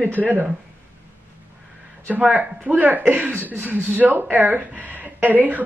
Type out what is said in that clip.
Meer te redden. Zeg maar, poeder is zo erg erin.